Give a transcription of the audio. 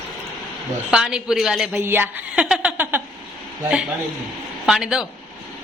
બસ. પાણીપુરી વાલે ભૈયા. લાય પાણી. પાણી દો.